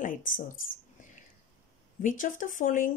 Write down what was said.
Light source. Which of the following